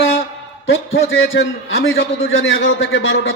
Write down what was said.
তথ্য চেয়েছেন, আমি যতদূর জানি 11 থেকে 12টা।